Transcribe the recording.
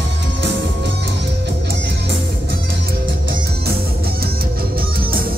(no speech)